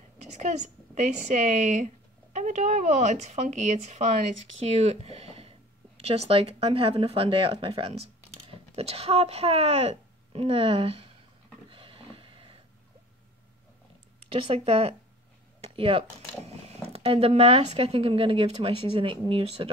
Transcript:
Just because they say, I'm adorable, it's funky, it's fun, it's cute. Just like, I'm having a fun day out with my friends. The top hat, nah. Just like that. Yep. And the mask I think I'm going to give to my Season 8 Musa.